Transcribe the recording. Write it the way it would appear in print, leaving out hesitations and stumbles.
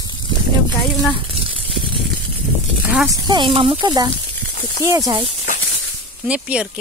ગાયોના ઘાસ છે એમાં મૂકી દા કે જાય નેપિયર.